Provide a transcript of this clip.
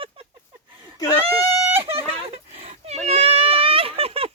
เกลือ มันนาน